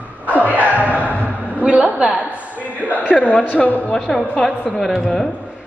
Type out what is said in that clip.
Oh yeah. We love that. We do love that. Can wash our pots and whatever.